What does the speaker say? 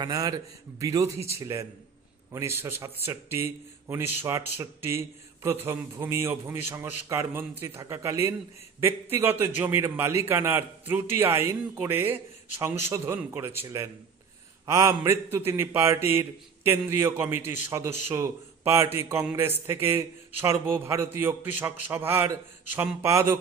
মালিকানার বিরোধী ছিলেন। 1967, 1968 প্রথম ভূমি ও ভূমি সংস্কার মন্ত্রী থাকাকালীন ব্যক্তিগত জমির মালিকানার ত্রুটি আইন করে সংশোধন করেছিলেন। আমৃত্যু তিনি পার্টির কেন্দ্রীয় কমিটির সদস্য, পার্টি কংগ্রেস থেকে সর্বভারতীয় কৃষক সভার সম্পাদক।